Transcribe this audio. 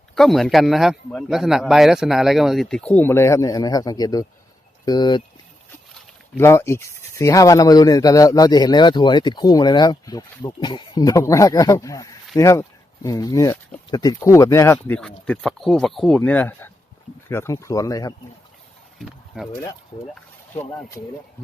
ก็เหมือนกันนะครับ เหมือนกัน ลักษณะใบลักษณะอะไรก็มันติดคู่หมดเลยครับเนี่ยเห็นไหมครับ สังเกตดู คือ เราอีก4-5 วันเรามาดูเนี่ยแต่เราจะเห็นเลยว่าถั่วนี่ติดคู่หมดเลยนะครับ ดกดกดก ดกมากครับ ดกมาก นี่ครับ เนี่ยจะติดคู่แบบเนี้ยครับ ติดฝักคู่ฝักคู่แบบนี้นะเกือบทั้งสวนเลยครับ ครับ สวยแล้วสวยแล้วช่วงล่างสวยแล้ว